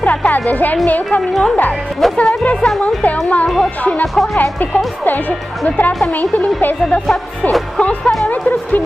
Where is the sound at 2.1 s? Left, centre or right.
Left.